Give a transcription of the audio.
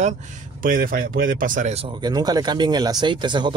Puede pasar eso. Que nunca le cambien el aceite, ese es otro.